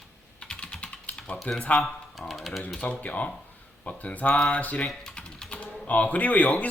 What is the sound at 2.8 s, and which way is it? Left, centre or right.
Speech, left.